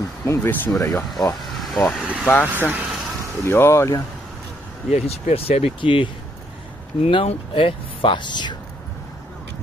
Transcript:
Vamos ver esse senhor aí, ó, ó, ó. Ele passa, ele olha e a gente percebe que não é fácil.